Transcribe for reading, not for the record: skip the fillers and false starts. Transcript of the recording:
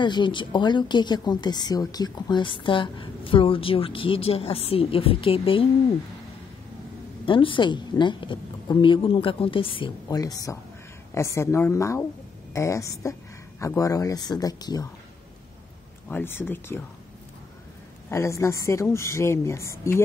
Gente, olha o que que aconteceu aqui com esta flor de orquídea. Assim, eu fiquei bem... Eu não sei, né? Comigo nunca aconteceu. Olha só. Essa é normal, esta. Agora, olha essa daqui, ó. Olha isso daqui, ó. Elas nasceram gêmeas. E